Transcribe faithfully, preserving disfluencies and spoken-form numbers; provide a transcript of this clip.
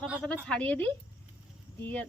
পাতাটা ছাড়িয়ে দিই, দিয়ে।